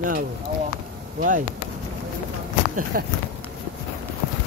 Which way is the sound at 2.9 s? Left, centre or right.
Right.